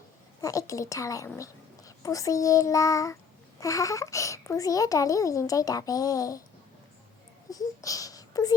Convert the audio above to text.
ငါအိတ်ကလေးထားလိုက်အောင်မေ။ပူစီရေလား။ပူစီရဲ့ဒါလေးကိုရင်ကြိုက်တာပဲ။ပူစီ။